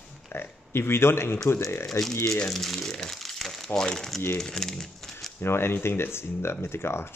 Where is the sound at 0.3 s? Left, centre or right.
Left.